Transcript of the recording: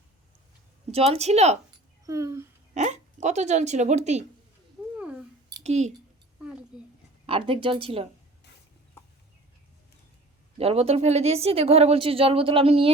জল ছিল? হ্যাঁ, কত জল ছিল? ভর্তি কি? অর্ধেক জল ছিল। জল বোতল ফেলে দিয়েছি, তো ঘরে বলছি জল বোতল আমি নিয়ে।